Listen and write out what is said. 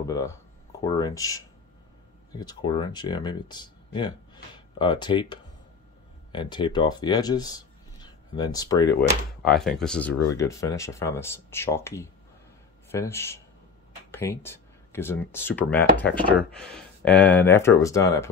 Bit of quarter inch, I think it's quarter inch, yeah, maybe it's, yeah, tape, and taped off the edges, and then sprayed it with, I think this is a really good finish. I found this chalky finish paint, gives a super matte texture, and after it was done, I put